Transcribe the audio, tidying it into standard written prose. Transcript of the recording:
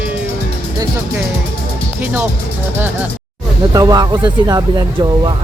It's okay. Kino. Natawa ako sa sinabi ng jowa.